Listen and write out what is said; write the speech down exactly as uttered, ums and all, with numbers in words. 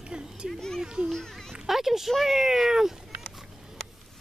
I can swim!